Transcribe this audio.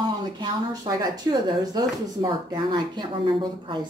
On the counter, so I got two of those. Those was marked down. I can't remember the price.